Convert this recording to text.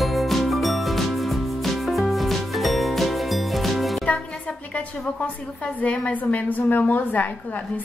Então aqui nesse aplicativo eu consigo fazer mais ou menos o meu mosaico lá do